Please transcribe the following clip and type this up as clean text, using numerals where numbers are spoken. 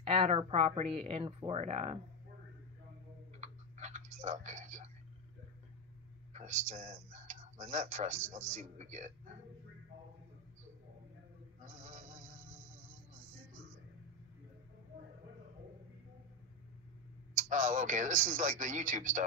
At our property in Florida. Okay. Preston, Lynette Preston. Let's see what we get. Oh, okay. This is like the YouTube stuff.